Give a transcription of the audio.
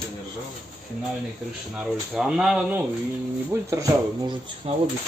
Финальной крыши на роликах. Она, ну, и не будет ржавой, мы уже технологию.